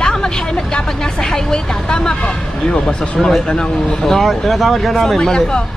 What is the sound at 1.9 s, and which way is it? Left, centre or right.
Vehicle, centre.